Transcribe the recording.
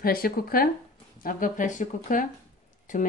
Pressure cooker. I've got pressure cooker.